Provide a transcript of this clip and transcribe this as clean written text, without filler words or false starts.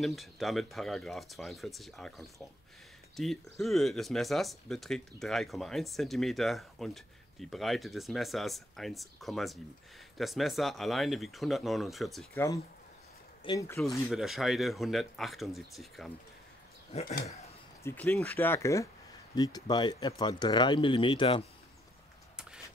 Nimmt damit Paragraph 42a konform. Die Höhe des Messers beträgt 3,1 cm und die Breite des Messers 1,7. Das Messer alleine wiegt 149 Gramm, inklusive der Scheide 178 Gramm. Die Klingenstärke liegt bei etwa 3 mm.